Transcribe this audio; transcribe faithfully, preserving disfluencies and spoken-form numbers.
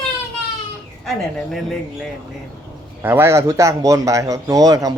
อ่ะเนี่ยเนี่ยเล่นเล่นเล่นเล่น ไปไหว้กับทุจ้าข้างบนไปโน่นข้างบน